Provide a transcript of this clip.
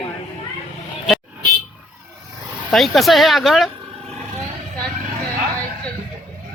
ताई, कसं आहे आगळ?